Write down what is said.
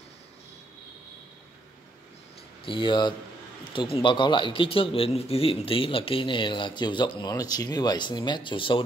Thì tôi cũng báo cáo lại cái kích thước đến quý vị một tí là cây này là chiều rộng nó là 97 cm, chiều sâu.